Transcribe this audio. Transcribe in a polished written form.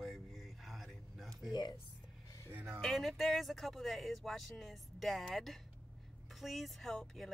We ain't hiding nothing. Yes. And if there is a couple that is watching this, Dad, please help your